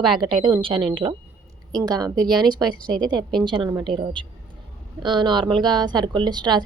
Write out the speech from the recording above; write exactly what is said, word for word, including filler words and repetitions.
Packet అయితే ఉంచాను ఇంట్లో. ఇంకా బిర్యానీ స్పైసెస్ అయితే తెప్పించాను అనమాట ఈరోజు. నార్మల్గా సరుకుల లిస్ట్ రాసి.